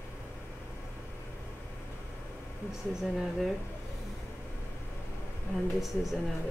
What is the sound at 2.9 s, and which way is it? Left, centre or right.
Speech, centre.